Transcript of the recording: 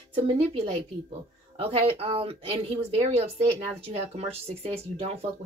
To manipulate people. Okay, and he was very upset now that you have commercial success. You don't fuck with